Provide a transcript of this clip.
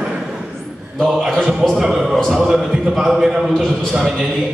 No, akože pozdravujeme ho, samozrejme, týmto pádom je nám ľúto, že tu s nami není.